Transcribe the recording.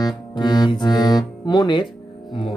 কি যে মনের।